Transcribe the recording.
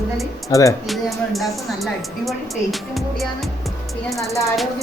അതെ. ഇത് നമ്മൾ ഉണ്ടാക്കും. നല്ല അടിപൊളി ടേസ്റ്റും കൂടിയാണ്. പിന്നെ നല്ല ആരോഗ്യ.